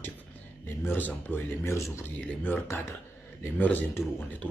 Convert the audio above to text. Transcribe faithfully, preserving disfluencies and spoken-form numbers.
Les meilleurs employés, les meilleurs ouvriers, les meilleurs cadres, les meilleurs intellos, on les trouve.